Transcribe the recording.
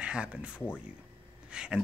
Happen for you. And